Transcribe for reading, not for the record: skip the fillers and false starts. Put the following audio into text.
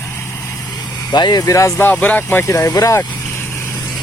Dayı biraz daha bırak makineyi, bırak.